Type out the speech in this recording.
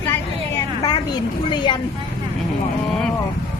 บ้าบิ่นทุเรียน อืม